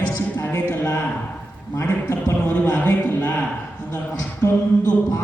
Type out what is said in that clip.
ಪ್ರಾಯಶ್ಚಿತ್ತ ಆಗೈತಲ್ಲ, ಮಾಡಿದ ತಪ್ಪನ್ನು ಅರಿವು ಆಗೈತಲ್ಲ, ಹಂಗಾರೆ ಅಷ್ಟೊಂದು.